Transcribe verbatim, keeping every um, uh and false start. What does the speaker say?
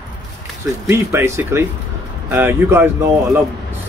So it's beef basically. Uh, you guys know I love.